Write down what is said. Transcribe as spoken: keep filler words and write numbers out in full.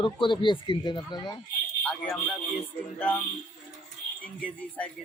করে পেঁয়াজ কিনতেন আপনারা? আগে আমরা পেঁয়াজ কিনতাম তিন কেজি, চার কেজি।